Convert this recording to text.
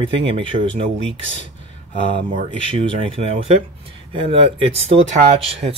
Everything and make sure there's no leaks or issues or anything like that with it. And it's still attached. It's